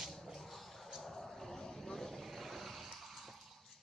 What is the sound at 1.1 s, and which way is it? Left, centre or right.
Vehicle, centre.